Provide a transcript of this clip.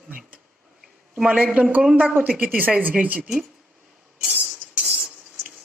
नाहीत. तुम्हाला एक दोन करून दाखवते किती साईज घ्यायची ती.